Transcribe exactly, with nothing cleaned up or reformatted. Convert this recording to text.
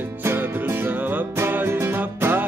Država pa ima.